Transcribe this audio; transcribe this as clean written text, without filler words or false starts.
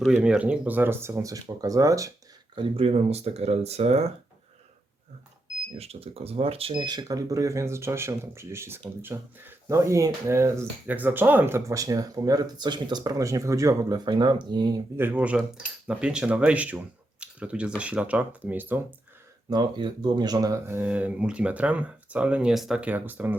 Kalibruję miernik, bo zaraz chcę Wam coś pokazać. Kalibrujemy mostek RLC. Jeszcze tylko zwarcie, niech się kalibruje w międzyczasie, on tam 30 sekund liczę. No i jak zacząłem te właśnie pomiary, to coś mi ta sprawność nie wychodziła w ogóle fajna i widać było, że napięcie na wejściu, które tu idzie z zasilacza w tym miejscu, no, było mierzone multimetrem, wcale nie jest takie jak ustawione.